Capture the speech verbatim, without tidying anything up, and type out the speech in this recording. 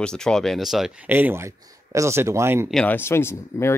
Was the tribander. So anyway, as I said to Wayne, you know, swings and